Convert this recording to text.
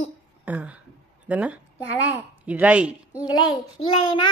இது என்ன? இலை. இழை. இலை. இல்லைனா.